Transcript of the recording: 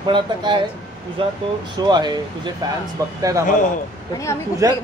पण आता काय, तुझा तो शो आहे, तुझे फॅन्स बघतायत आम्हाला. तर आणि आम्ही खूप तुझ्या